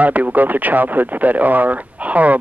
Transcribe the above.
Lot of people go through childhoods that are horrible.